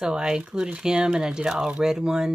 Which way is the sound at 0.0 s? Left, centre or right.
Centre.